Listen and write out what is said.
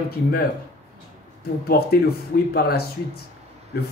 Qui meurt pour porter le fruit par la suite. Le